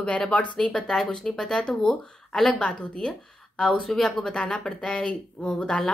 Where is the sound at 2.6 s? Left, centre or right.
Left.